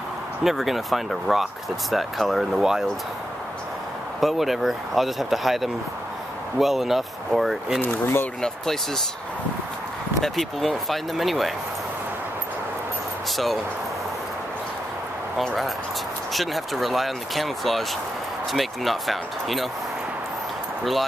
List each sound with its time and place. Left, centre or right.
0.4 s speech: centre
4.2 s speech: centre
7.8 s speech: left
8.4 s speech: centre
10.2 s speech: centre
15.3 s speech: centre